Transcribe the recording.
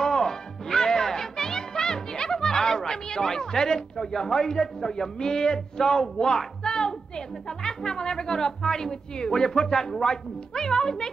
Yeah. I told you a million times, you never want to listen to me. So I said it, so you heard it, so you're mad, so what? So this, it's the last time I'll ever go to a party with you. Will you put that in writing? Well, you're always making